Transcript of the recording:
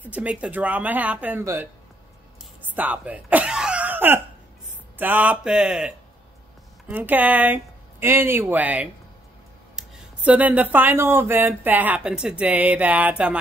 To make the drama happen, but stop it. Stop it. Okay? Anyway. So then the final event that happened today that